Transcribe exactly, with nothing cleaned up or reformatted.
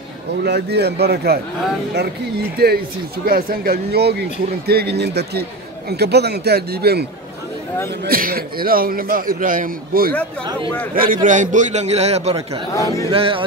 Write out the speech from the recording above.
Awlaadiyeen barakaay dharki iidee isin sugaasan galnyoogin kuranteeginyin dadki inka badan intaa dhiibeen. Ilaahu nima Ibraahim Boy, reer Ibraahim Boy dhan Ilaahay baraka Ilaahay.